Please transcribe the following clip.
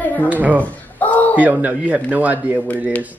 Oh. He don't know. You have no idea what it is.